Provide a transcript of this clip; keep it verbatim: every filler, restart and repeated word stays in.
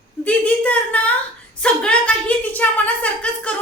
दीदी तर ना सगळं काही तिच्या मनासारखंच करून.